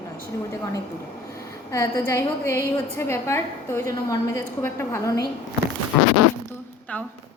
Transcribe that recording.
নয়, শিলিগুড়ি থেকে অনেক দূরে। তো যাই হোক, এই হচ্ছে ব্যাপার। তো ওই জন্য মন মেজাজ খুব একটা ভালো নেই, কিন্তু তাও।